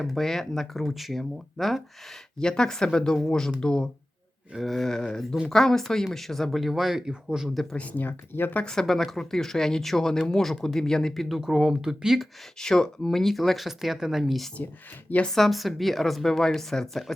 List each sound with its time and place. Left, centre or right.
0.0 s speech: centre
2.4 s speech: centre
4.5 s speech: centre
7.5 s speech: centre
7.8 s speech: left
8.6 s speech: left
8.9 s speech: centre
11.3 s speech: centre
12.5 s speech: centre